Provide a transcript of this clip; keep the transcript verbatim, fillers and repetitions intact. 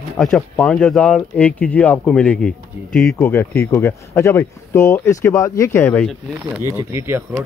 अच्छा, पाँच हज़ार एक के जी आपको मिलेगी। ठीक हो गया, ठीक हो गया। अच्छा भाई, तो इसके बाद ये क्या है भाई? ये चकलेटी अखरोट।